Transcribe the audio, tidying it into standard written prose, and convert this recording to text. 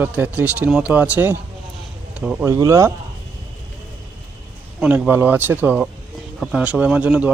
133টির মতো আছে। তো ওইগুলা অনেক ভালো আছে। তো আপনারা সবাই আমার জন্য দোয়া।